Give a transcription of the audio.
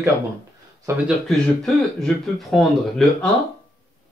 Carbone. Ça veut dire que je peux prendre le 1.